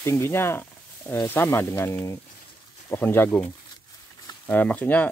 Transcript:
Tingginya sama dengan pohon jagung. Maksudnya